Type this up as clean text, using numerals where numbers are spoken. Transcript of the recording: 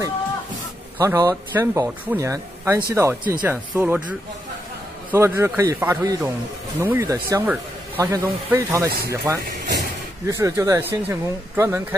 内。唐朝天宝初年，安西道进献娑罗枝，娑罗枝可以发出一种浓郁的香味儿，唐玄宗非常的喜欢，于是就在兴庆宫专门开。